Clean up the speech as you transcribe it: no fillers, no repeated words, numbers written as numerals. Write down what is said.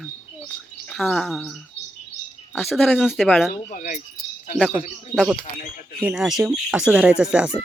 हां, असं धरायचं नसते बाळा. दाखव, दाखवतो. हे ना, असे असं धरायचं असतं असं.